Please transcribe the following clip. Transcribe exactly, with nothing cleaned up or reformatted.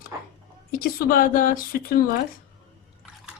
iki su bardağı sütüm var.